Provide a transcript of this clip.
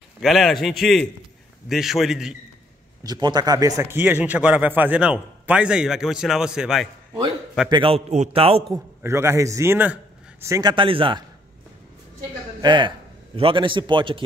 Galera, a gente deixou ele de ponta cabeça aqui. A gente agora vai fazer... Não, faz aí, vai que eu vou ensinar você, vai. Oi? Vai pegar o talco, vai jogar resina, sem catalisar. Sem catalisar? É, joga nesse pote aqui.